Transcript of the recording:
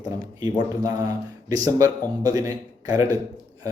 ഈ voter December 9-ന് കരട്.